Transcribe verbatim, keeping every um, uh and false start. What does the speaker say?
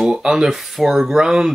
On the foreground,